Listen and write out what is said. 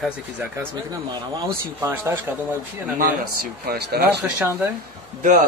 Касе ки заказ мекунад, марҳамат. Ам 35 таш кадом ай? Мана 35 та. Нархаш чанда? 2.